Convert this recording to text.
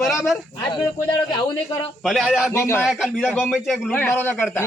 બરાબર. આજ જોડે કોઈ દાડો કે આવું નહીં કરો. ભલે આજે આ ગામમાં આયા, કાલ બીજા ગામમાં છે લૂંટ મારો ના કરતા.